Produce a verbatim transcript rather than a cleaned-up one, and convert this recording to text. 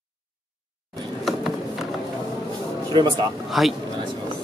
拾えますか？はい。